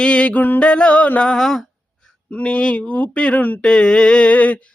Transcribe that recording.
ఈ గుండెలోన నీ ఊపిరుంటే.